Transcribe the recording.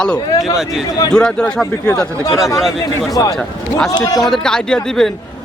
ভালো। জি ভাই, জি জি। জোড়া জোড়া সব বিক্রি হয়ে যাচ্ছে দেখতে পাচ্ছি। জোড়া জোড়া বিক্রি করছে। আচ্ছা, আজকে একটু আমাদেরকে আইডিয়া দিবেন।